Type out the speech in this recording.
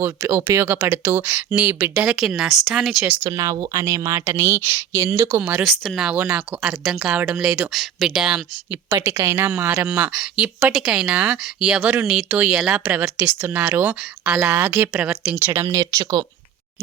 ఉపయోగపడుతూ నీ బిడ్డలకి నష్టాన్ని చేస్తున్నావు అనే మాటని ఎందుకు మరుస్తున్నావో నాకు అర్థం కావడం లేదు. బిడ్డ, ఇప్పటికైనా మారమ్మ. ఇప్పటికైనా ఎవరు నీతో ఎలా ప్రవర్తిస్తున్నారో అలాగే ప్రవర్తించడం నేర్చుకో.